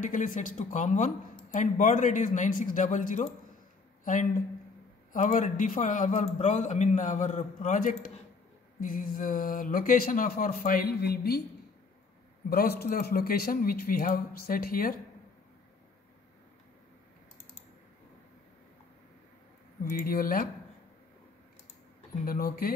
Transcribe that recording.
Automatically sets to COM1, and baud rate is 9600, and our default, our browse, I mean our project, this is location of our file will be browse to the location which we have set here, video lab, and then OK.